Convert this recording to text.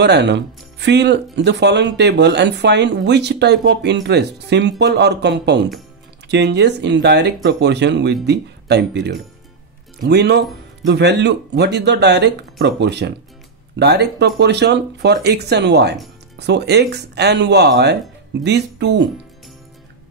Per annum. Fill the following table and find which type of interest, simple or compound, changes in direct proportion with the time period. We know the value, what is the direct proportion? Direct proportion for x and y. So x and y, these two.